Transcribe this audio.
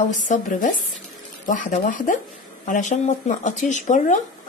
أو الصبر بس، واحدة واحدة علشان ما تنقطيش بره.